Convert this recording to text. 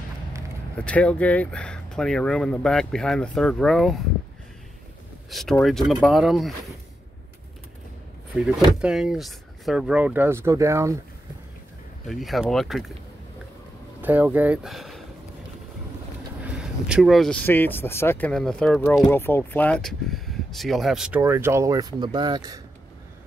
The tailgate, plenty of room in the back behind the third row. Storage in the bottom for you to put things. Third row does go down. You have electric tailgate. The two rows of seats, the second and the third row will fold flat, so you'll have storage all the way from the back.